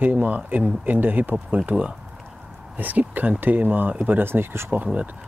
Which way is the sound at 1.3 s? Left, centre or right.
Right.